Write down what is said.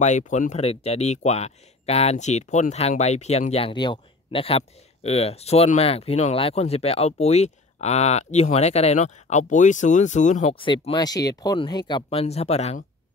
ใบผลผลิตจะดีกว่าการฉีดพ่นทางใบเพียงอย่างเดียวนะครับ ส่วนมากพี่น้องหลายคนสิไปเอาปุ๋ย ยี่ห้อใดก็ได้เนาะเอาปุ๋ย0060มาฉีดพ่นให้กับมันสำปะหลัง